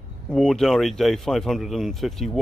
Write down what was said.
War Diary Day 551.